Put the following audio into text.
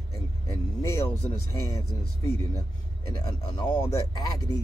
and nails in his hands and his feet and all that agony.